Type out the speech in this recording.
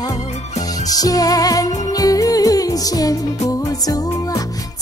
闲云闲不住啊。